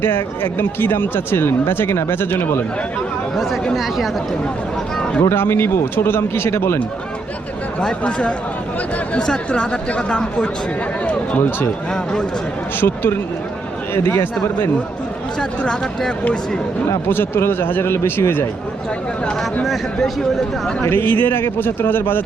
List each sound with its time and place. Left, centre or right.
0.0 s speech: left
3.3 s speech: centre
5.3 s speech: left
7.8 s speech: centre
11.0 s a sound: left
12.8 s speech: left
15.4 s speech: centre
17.1 s speech: left
20.8 s speech: left